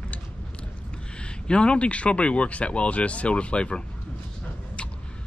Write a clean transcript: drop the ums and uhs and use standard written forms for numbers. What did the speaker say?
You know, I don't think strawberry works that well as a soda flavor.